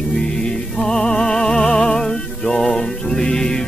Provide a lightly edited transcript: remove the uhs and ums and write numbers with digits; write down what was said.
Sweetheart, don't leave.